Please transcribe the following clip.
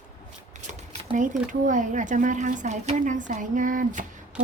ในถือถ้วยอาจจะมาทางสายเพื่อนทางสายงาน